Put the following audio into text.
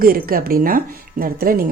இருக்குது அப்படின்னா இந்த இடத்துல நீங்கள்